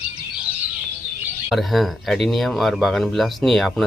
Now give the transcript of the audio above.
আর হ্যাঁ, অ্যাডিনিয়াম আর বাগান বিলাস নিয়ে আপনার।